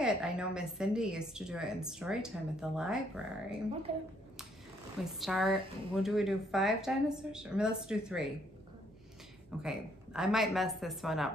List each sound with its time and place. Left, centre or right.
0.0 s a woman's voice: centre
3.9 s a woman's voice: centre
5.0 s a woman's voice: centre
9.6 s a woman's voice: centre